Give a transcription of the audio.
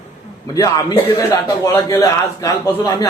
म्हणजे आम्ही जे काही डाटा गोळा केलाय आज कालपासून आम्ही.